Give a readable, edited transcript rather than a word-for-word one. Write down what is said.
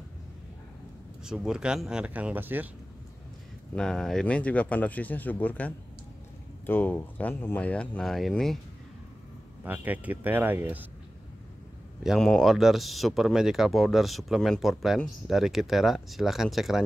Subur kan anggrek Kang Basir. Nah, ini juga pandopsisnya subur kan. Tuh kan lumayan. Nah, ini pakai Kitera guys. Yang mau order Super Magical Powder Suplemen for Plant dari Kitera, silahkan cek.